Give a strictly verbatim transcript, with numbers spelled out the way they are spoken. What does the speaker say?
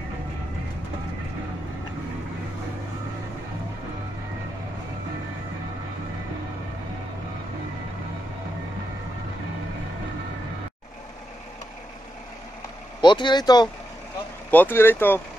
Potvírej to. Potvírej to.